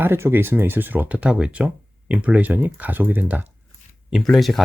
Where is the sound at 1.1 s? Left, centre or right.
Right.